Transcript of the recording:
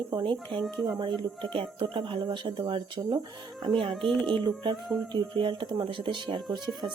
অনেক thank you আমার এই লুকটাকে এতটা ভালোবাসা দেওয়ার জন্য। আমি আগেই এই লুকটার ফুল টিউটোরিয়ালটা তোমাদের সাথে শেয়ার করছি।